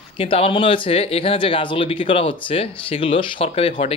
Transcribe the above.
কিন্তু আমার মনে হয়েছে এখানে যে গাছগুলো বিক্রি করা হচ্ছে সেগুলো সরকারি।